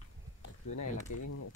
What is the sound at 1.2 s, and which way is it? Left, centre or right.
Speech, left.